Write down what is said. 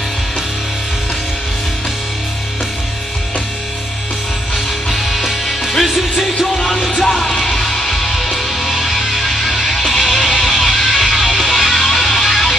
Vi sitter kolla.